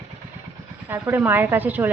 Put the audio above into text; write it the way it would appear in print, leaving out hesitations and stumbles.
তারপরে মায়ের কাছে চলে।